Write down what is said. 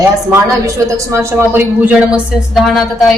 स्मान विश्वतक्ष्मा क्षमा परिभूजनमस्य सुधारणा तथा.